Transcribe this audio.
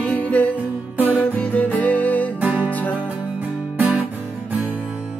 Mire para mi derecha.